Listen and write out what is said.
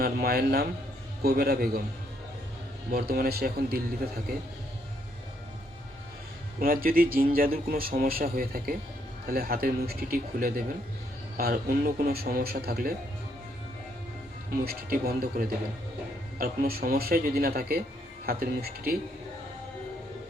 ওনার মায়ের নাম কোবেরা বেগম। বর্তমানে সে এখন দিল্লিতে থাকে। ওনার যদি জিন জাদুর কোনো সমস্যা হয়ে থাকে তাহলে হাতের মুষ্টিটি খুলে দেবেন, আর অন্য কোনো সমস্যা থাকলে মুষ্টিটি বন্ধ করে দেবেন। আর কোনো সমস্যাই যদি না থাকে হাতের মুষ্টিটি।